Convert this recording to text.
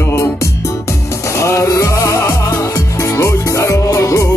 Пора в путь дорогу.